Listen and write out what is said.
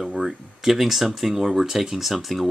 We're giving something or we're taking something away.